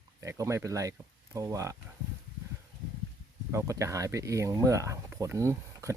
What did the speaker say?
แต่ก็ไม่เป็นไรครับ เพราะว่า เราก็จะหายไปเองเมื่อผล